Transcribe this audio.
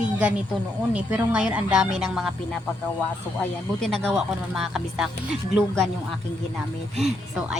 Ganito noon eh. Pero ngayon ang dami ng mga pinapagawa. So ayan, buti nagawa ko naman, mga kabisdak, glue gun yung aking ginamit. So